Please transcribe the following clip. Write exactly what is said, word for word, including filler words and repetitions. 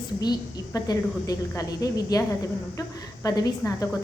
B ಇಪ್ಪತ್ತೆರಡು ಹುದ್ದೆಗಳು ಖಾಲಿ ಇದೆ. ವಿದ್ಯಾರ್ಹತೆ ಬಂದ್ಬಿಟ್ಟು ಪದವಿ, ಸ್ನಾತಕೋತ್ತರ.